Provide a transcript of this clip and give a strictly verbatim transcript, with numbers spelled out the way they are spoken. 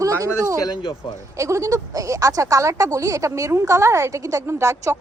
Bangladesh challenge offer. এগুলো কিন্তু এ- আচ্ছা, কালারটা বলি, এটা মেরুন কালার আর এটা কিন্তু একদম ডার্ক।